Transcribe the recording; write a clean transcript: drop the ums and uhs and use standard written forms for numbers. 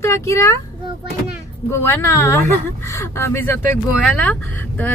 अकिरा? गोवाना. आम्ही जातोय गोव्याला. तर.